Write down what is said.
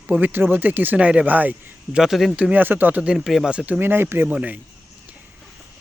পবিত্র বলতে কিছু নাই রে ভাই। যতদিন তুমি আছো ততদিন প্রেম আছে, তুমি নাই প্রেমও নেই।